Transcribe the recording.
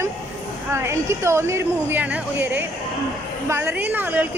എനിക്ക് തോന്നിയൊരു മൂവിയാണ് ഉയരെ. വളരെ നാളുകൾക്ക്.